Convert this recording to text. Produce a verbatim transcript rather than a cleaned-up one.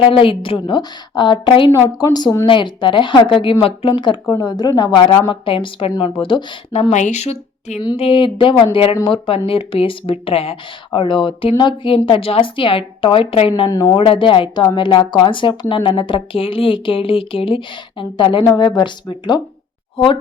ಎಲ್ಲ ಇದ್ರೂ ಟ್ರೈನ್ ನೋಡ್ಕೊಂಡು ಸುಮ್ಮನೆ ಇರ್ತಾರೆ. ಹಾಗಾಗಿ ಮಕ್ಳನ್ನ ಕರ್ಕೊಂಡು ಹೋದರೂ ನಾವು ಆರಾಮಾಗಿ ಟೈಮ್ ಸ್ಪೆಂಡ್ ಮಾಡ್ಬೋದು. ನಮ್ಮ ಐಶು ತಿಂದಿದ್ದೇ ಒಂದು ಎರಡು ಮೂರು ಪನ್ನೀರ್ ಪೀಸ್ ಬಿಟ್ಟರೆ ಅವಳು ತಿನ್ನೋಕ್ಕಿಂತ ಜಾಸ್ತಿ ಆ ಟಾಯ್ ಟ್ರೈನ್ನ ನೋಡೋದೇ ಆಯಿತು. ಆಮೇಲೆ ಆ ಕಾನ್ಸೆಪ್ಟನ್ನ ನನ್ನ ಹತ್ರ ಕೇಳಿ ಕೇಳಿ ಕೇಳಿ ನಂಗೆ ತಲೆನೋವೇ ಬರ್ಸ್ಬಿಟ್ಲು.